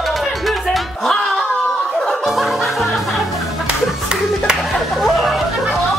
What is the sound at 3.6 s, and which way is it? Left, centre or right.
Clapping, centre.